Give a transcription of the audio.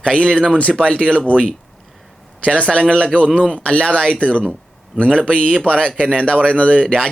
കയ്യിലിരുന്ന മുനിസിപ്പാലിറ്റികൾ പോയി, ചില സ്ഥലങ്ങളിലൊക്കെ ഒന്നും അല്ലാതായി തീർന്നു. നിങ്ങളിപ്പോൾ ഈ പിന്നെ എന്താ പറയുന്നത്,